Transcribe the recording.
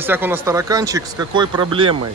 Гостях у нас тараканчик. С какой проблемой?